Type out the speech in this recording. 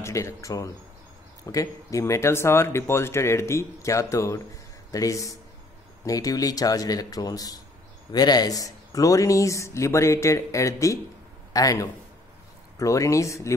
Electron. Okay, the metals are deposited at the cathode, that is negatively charged electrons, whereas chlorine is liberated at the anode. Chlorine is